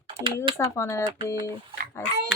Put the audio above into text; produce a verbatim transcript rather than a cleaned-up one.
You সাফনের হাতে ice cream.